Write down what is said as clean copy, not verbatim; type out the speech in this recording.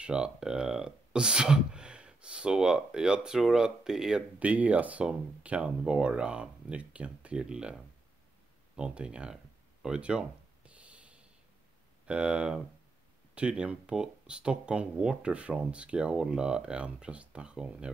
Så jag tror att det är det som kan vara nyckeln till någonting här. Vad vet jag? Tydligen på Stockholm Waterfront ska jag hålla en presentation. Jag